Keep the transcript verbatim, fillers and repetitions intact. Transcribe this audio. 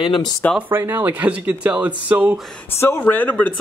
Random stuff right now. Like, as you can tell, it's so, so random, but it's